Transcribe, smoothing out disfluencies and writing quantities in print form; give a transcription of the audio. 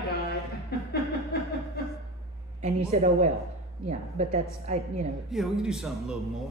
Guy. And you said, oh, well, yeah, but that's, you know. Yeah, we can do something a little more.